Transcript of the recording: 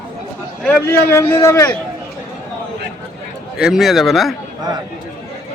এমনি যাবে, এমনি যাবে। এমনি যাবে না? হ্যাঁ।